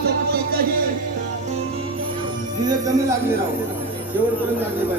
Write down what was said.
कोई कहीं. दिवे कमी लागले राव, शेवटपर्यंत लागले पाहिजे.